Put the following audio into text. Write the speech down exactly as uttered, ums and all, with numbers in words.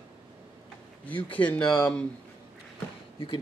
You can, um, you can